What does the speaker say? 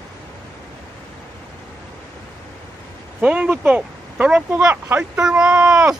昆布とたらこが入っております。